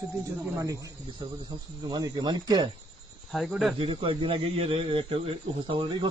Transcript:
মানিক। বিচারপতি শামসুদ্দিন মানিককে হাইকোর্টের যেটা কয়েকদিন আগে ইয়ে একটা উপস্থাপন।